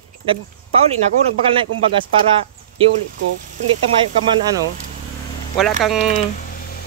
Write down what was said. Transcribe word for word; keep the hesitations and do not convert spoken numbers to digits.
Nagpauli na ako, nagbakal na akong bagas para iuli ko. Hindi tamayo ka man ano, wala kang.